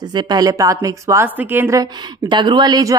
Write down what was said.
जिसे पहले प्राथमिक स्वास्थ्य केंद्र डगरुआ ले जाया।